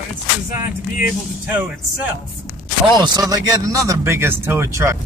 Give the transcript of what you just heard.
It's designed to be able to tow itself. Oh, so they get another biggest tow truck.